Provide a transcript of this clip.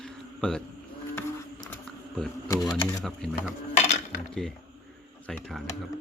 เปิดตัวนี้นะครับเห็นไหมครับ โอเค ใส่ถ่านนะครับ